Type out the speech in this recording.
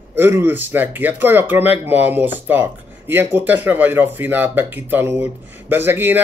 Örülsz neki, hát kajakra megmalmoztak. Ilyenkor te se vagy raffinált, meg kitanult. Bezzeg én.